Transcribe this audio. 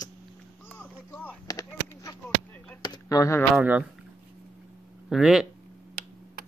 Oh, thank God. Everything's uploaded today. Let's มองทางเราเนาะตรงนี้